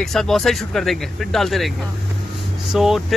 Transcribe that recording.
एक साथ बहुत सारी शूट कर देंगे, फिर डालते रहेंगे। सो।